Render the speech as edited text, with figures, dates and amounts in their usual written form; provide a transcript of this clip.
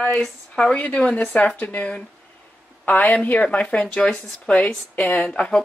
Guys, how are you doing this afternoon? I am here at my friend Joyce's place, and I hope